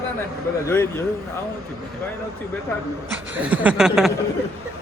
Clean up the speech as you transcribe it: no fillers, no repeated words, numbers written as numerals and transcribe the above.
બધા જોઈ રહ્યો, આવું થયું, કઈ નથી, બેઠા.